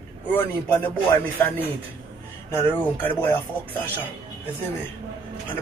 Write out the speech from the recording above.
Run in pon di bwoy, Mr. Neat. Inna di room, 'cause di bwoy a fuck Sasha. Yuh see mi? And di